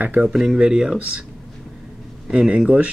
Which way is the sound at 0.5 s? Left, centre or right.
Centre.